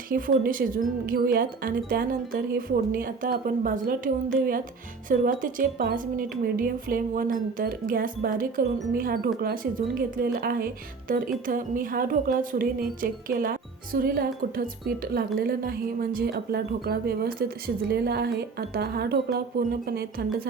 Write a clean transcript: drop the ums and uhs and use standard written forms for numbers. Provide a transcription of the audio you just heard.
ही फोडणी शिजवून घेऊयात आणि त्यानंतर ही फोडणी आता आपण बाजूला ठेवून देऊयात. सुरुवातीचे 5 minute medium flame व नंतर गॅस बारीक करून मी हा ढोकळा शिजवून घेतलेला आहे. तर इथं मी हा ढोकळा सुरीने चेक केला, सुरीला कुठंच पीठ लागलेलं नाही, म्हणजे आपला ढोकळा व्यवस्थित शिजलेला आहे. आता हा ढोकळा पूर्णपणे थंड झाला.